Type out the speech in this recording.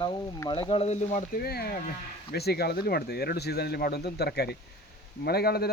ನಾವು ಮಳೆಗಾಲದಲ್ಲಿ ಮಾಡ್ತೇವೆ, ಬೇಸಿಗೆಗಾಲದಲ್ಲಿ ಮಾಡ್ತೇವೆ. ಎರಡು ಸೀಸನಲ್ಲಿ ಮಾಡುವಂಥದ್ದು ತರಕಾರಿ. ಮಳೆಗಾಲದಲ್ಲಿ.